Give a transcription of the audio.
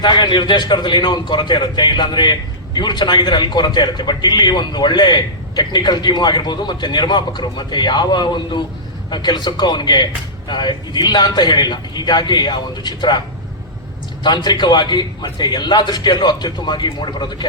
ನಿರ್ದೇಶಕರದಲ್ಲಿ ಏನೋ ಒಂದು ಕೊರತೆ ಇರುತ್ತೆ, ಇಲ್ಲಾಂದ್ರೆ ಇವ್ರು ಚೆನ್ನಾಗಿದ್ರೆ ಅಲ್ಲಿ ಕೊರತೆ ಇರುತ್ತೆ. ಬಟ್ ಇಲ್ಲಿ ಒಂದು ಒಳ್ಳೆ ಟೆಕ್ನಿಕಲ್ ಟೀಮು ಆಗಿರ್ಬೋದು, ಮತ್ತೆ ನಿರ್ಮಾಪಕರು, ಮತ್ತೆ ಯಾವ ಒಂದು ಕೆಲಸಕ್ಕೂ ಅವನಿಗೆ ಇದಿಲ್ಲ ಅಂತ ಹೇಳಿಲ್ಲ. ಹೀಗಾಗಿ ಆ ಒಂದು ಚಿತ್ರ ತಾಂತ್ರಿಕವಾಗಿ ಮತ್ತೆ ಎಲ್ಲಾ ದೃಷ್ಟಿಯಲ್ಲೂ ಅತ್ಯುತ್ತಮವಾಗಿ ಮೂಡಿ ಬರೋದಕ್ಕೆ.